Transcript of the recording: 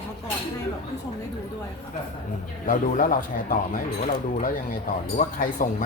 มาก่อนให้แบบผู้ชมได้ดูด้วยค่ะ เราดูแล้วเราแชร์ต่อไหมหรือว่าเราดูแล้วยังไงต่อหรือว่าใครส่งมา